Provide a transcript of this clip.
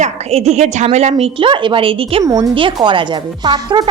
যাক, এদিকে ঝামেলা মিটলো, এবার এদিকে মন দিয়ে করা যাবে। পাত্রটা।